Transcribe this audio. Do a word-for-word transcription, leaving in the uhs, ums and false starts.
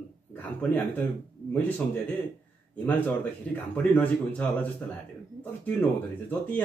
घाम पनि हामी त मैले सम्झेको थिएँ हिमाल चढ्दाखेरि घाम पनि नजिक हुन्छ होला जस्तो लागेको थियो, तर त्यो नहुँदो रहेछ। जति।